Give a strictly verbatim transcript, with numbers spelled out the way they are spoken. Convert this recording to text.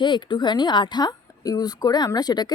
একটুখানি আঠা ইউজ করে আমরা সেটাকে।